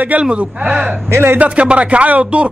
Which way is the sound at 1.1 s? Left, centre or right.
Right.